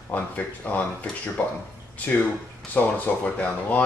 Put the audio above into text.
on fixture button 2, so on and so forth down the line.